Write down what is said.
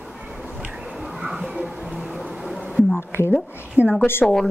Mark ചെയ്തു. ഇനി നമുക്ക് ഷോൾഡർ